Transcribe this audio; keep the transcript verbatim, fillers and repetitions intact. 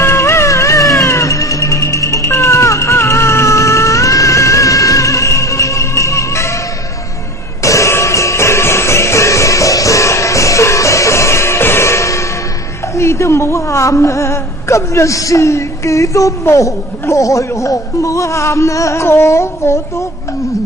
你都冇喊啦。今日事幾多無奈何，冇喊啦。講我都唔。